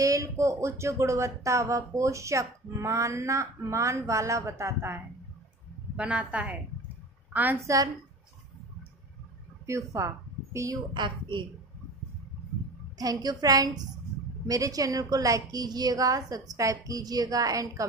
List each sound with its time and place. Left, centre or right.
0.0 s speech: right
5.9 s a woman's voice: centre
7.6 s a woman's voice: right
9.7 s speech: right
10.9 s a woman's voice: right
12.9 s a woman's voice: right